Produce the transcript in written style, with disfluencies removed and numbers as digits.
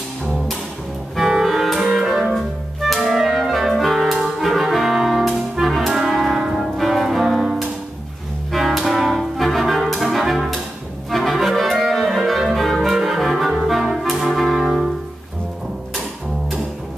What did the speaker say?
(no speech)